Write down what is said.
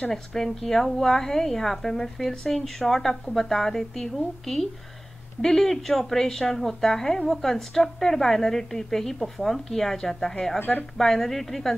Explain किया हुआ है। यहाँ पे मैं फिर से इन शॉर्ट आपको बता देती हूँ कि डिलीट जो ऑपरेशन होता है वो constructed binary tree पे ही परफॉर्म किया जाता है। अगर बाइनरी ट्री